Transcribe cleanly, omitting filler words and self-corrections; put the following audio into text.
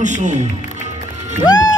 Song.